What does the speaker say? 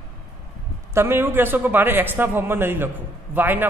તમે એવું કહેશો કે મારે એક્સના ફોર્મમાં નહીં લખવું, વાયના.